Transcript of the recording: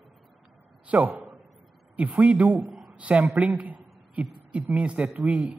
So, if we do sampling, it means that we